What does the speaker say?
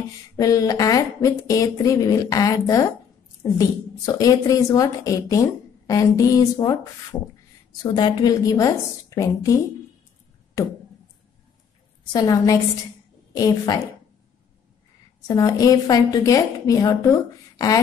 We'll add with A3, we will add the D. So A3 is what? 18 and D is what? 4. So that will give us 22. So now next A5. So now A5 to get, we have to add